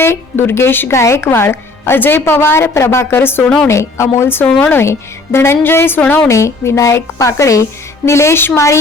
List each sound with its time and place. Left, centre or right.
0.0 s a woman's voice: left
3.7 s a woman's voice: left
6.3 s a woman's voice: left